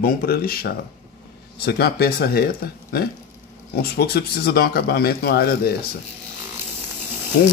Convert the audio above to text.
Bom para lixar. Isso aqui é uma peça reta, né? Vamos supor que você precisa dar um acabamento numa área dessa. Com o